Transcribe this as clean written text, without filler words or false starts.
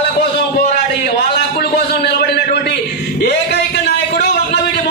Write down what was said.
కోసం పోరాడి వాళ్ళ హక్కుల కోసం నిలబడినటువంటి ఏకైక నాయకుడు వంగవీటి.